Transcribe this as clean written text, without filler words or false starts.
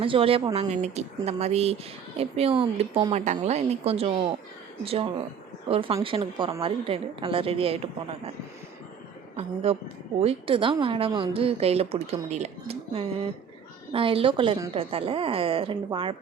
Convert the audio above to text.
ஜாலியாக போனாங்க இன்றைக்கி. இந்த மாதிரி எப்பயும் இப்படி போக மாட்டாங்களா, இன்றைக்கி கொஞ்சம் ஒரு ஃபங்க்ஷனுக்கு போகிற மாதிரி நல்லா ரெடி ஆகிட்டு போனாங்க. அங்கே போயிட்டு தான் மேடமை வந்து கையில் பிடிக்க முடியல. நான் எல்லோ கலருன்றதால ரெண்டு வாழை.